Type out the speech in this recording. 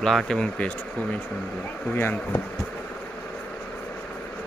Black এবং paste খুবই সুন্দর, খুবই আনকমন।